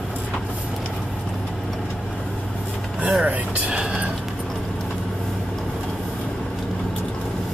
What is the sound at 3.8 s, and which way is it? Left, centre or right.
Music, centre.